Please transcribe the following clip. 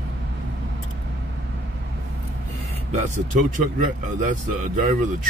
That's the tow truck. That's the driver of the